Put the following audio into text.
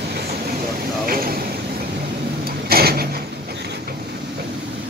Mga tao.